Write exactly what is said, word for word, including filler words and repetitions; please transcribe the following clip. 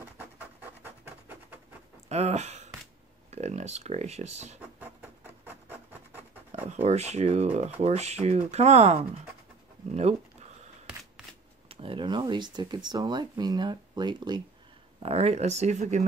Ugh, goodness gracious. A horseshoe, a horseshoe. Come on. Nope. I don't know. These tickets don't like me, not lately. All right, let's see if we can